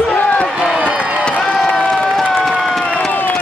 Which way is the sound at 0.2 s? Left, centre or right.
Left.